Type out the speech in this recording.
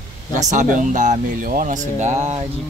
Já sabe andar melhor na cidade.